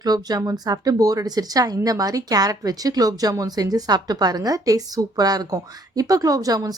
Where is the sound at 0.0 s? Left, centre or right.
Right.